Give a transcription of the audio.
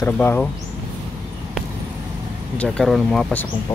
Trabaho. Diya karon mohapas akong.